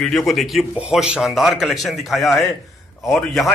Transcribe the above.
Video को देखिए, बहुत शानदार कलेक्शन दिखाया है। और यहाँ।